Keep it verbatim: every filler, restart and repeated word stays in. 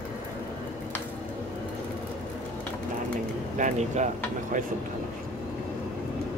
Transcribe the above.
ด้านหนึ่งด้านนี้ก็ไม่ค่อยสุกเท่าไหร่